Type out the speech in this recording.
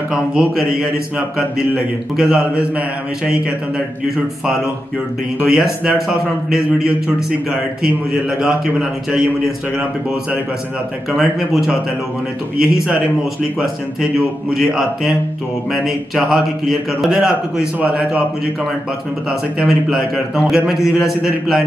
काम वो करिएगा जिसमें आपका दिल लगे, क्योंकि एज ऑलवेज मैं हमेशा ही कहता हूँ that you should follow your dream। तो yes, that's all from today's video। एक छोटी सी गाइड थी, मुझे लगा कि बनानी चाहिए। मुझे इंस्टाग्राम पे बहुत सारे क्वेश्चन आते हैं, कमेंट में पूछा होता है लोगों ने, तो यही सारे मोस्टली क्वेश्चन थे जो मुझे आते हैं, तो मैंने चाहा कि क्लियर करूँ। अगर आपका कोई सवाल है तो आप मुझे कमेंट बॉक्स में बता सकते हैं, मैं रिप्लाई करता हूँ। अगर मैं किसी वजह से इधर रिप्लाई